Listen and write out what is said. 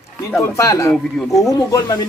Min kon faala ko humugol ma mi.